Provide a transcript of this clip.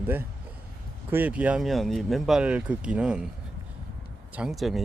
그에 비하면 이 맨발 걷기는 장점이.